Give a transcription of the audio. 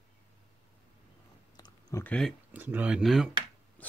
Okay, it's dried now.